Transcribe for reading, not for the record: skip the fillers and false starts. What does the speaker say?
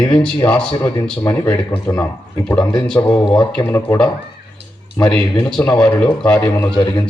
దీవించి ఆశీర్వదించమని వేడుకుంటున్నాం. ఇప్పుడు అందించబో వాక్యమును కూడా మరి వినుచున్న వారిలో కార్యమును జరిగించ.